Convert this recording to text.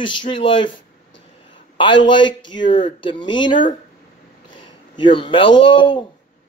Streetlife. I like your demeanor. You're mellow.